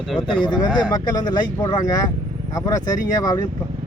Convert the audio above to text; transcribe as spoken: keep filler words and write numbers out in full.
ஒருத்தர் இதுக்கு வந்து மக்கள் வந்து லைக் போடுறாங்க, அப்புறம் சரிங்க அப்படின்னு.